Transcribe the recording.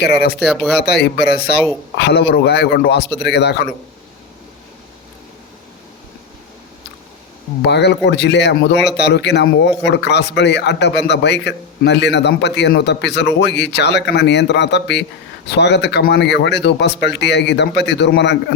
ರಸ್ತೆ ಅಪಘಾತ, ಇಬ್ಬರ ಸಾವು, ಹಲವರು ಗಾಯಗೊಂಡು ಆಸ್ಪತ್ರೆಗೆ ದಾಖಲು. ಬಾಗಲಕೋಟೆ ಜಿಲ್ಲೆಯ ಮುಧೋಳ ತಾಲೂಕಿನ ಮೋಹಕೋಡ್ ಕ್ರಾಸ್ ಬಳಿ ಅಡ್ಡ ಬಂದ ಬೈಕ್ನಲ್ಲಿನ ದಂಪತಿಯನ್ನು ತಪ್ಪಿಸಲು ಹೋಗಿ ಚಾಲಕನ ನಿಯಂತ್ರಣ ತಪ್ಪಿ ಸ್ವಾಗತ ಕಮಾನಿಗೆ ಹೊಡೆದು ಬಸ್ ಪಲ್ಟಿಯಾಗಿ ದಂಪತಿ.